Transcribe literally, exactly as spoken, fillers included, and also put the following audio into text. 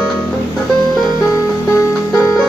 (no speech)